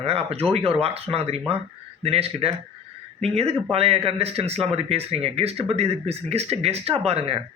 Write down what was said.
அப்போ ஜோவிகா ஒரு வார்த்தை சொன்னாங்க தெரியுமா தினேஷ் கிட்ட, நீங்கள் எதுக்கு பழைய கண்டஸ்டன்ஸ்லாம் பற்றி பேசுகிறீங்க, கெஸ்ட்டை பற்றி எதுக்கு பேசுகிறீங்க, கெஸ்ட்டாக பாருங்கள்.